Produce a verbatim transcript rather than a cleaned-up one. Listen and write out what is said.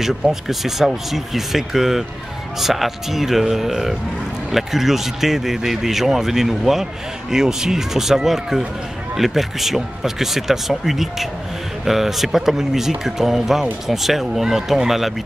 Je pense que c'est ça aussi qui fait que ça attire euh, la curiosité des, des, des gens à venir nous voir. Et aussi, il faut savoir que les percussions, parce que c'est un son unique. Euh, c'est pas comme une musique que quand on va au concert où on entend, on a l'habitude.